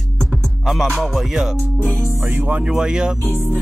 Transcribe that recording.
I'm on my way up. Are you on your way up?